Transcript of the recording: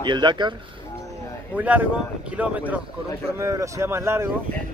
¿Y el Dakar? Muy largo, en kilómetros, con un promedio de velocidad más largo.